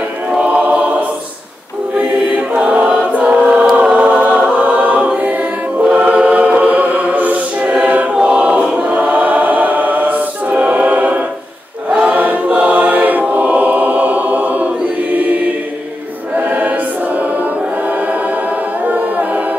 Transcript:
Cross, we bow down in worship, O Master, and thy holy resurrection.